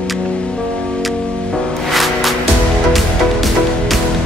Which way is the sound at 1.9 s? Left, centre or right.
Centre.